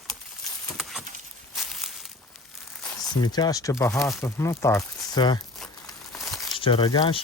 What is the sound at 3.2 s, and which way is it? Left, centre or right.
Speech, centre.